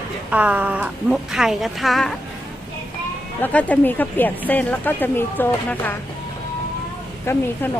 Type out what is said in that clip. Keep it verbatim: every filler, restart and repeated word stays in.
อ่าหมูไข่กระทะ แล้วก็จะมีข้าวเปียกเส้น แล้วก็จะมีโจ๊กนะคะ ก็มีขนม